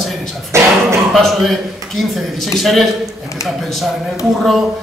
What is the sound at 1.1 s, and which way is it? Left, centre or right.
A man's voice, centre.